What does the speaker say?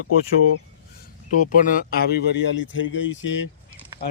શકો છો તો પણ આવી વરિયાળી થઈ ગઈ છે.